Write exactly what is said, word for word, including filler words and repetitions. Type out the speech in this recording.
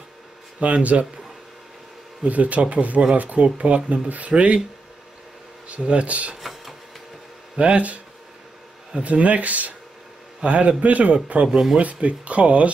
lines up with the top of what I've called part number three. So that's that. And the next I had a bit of a problem with because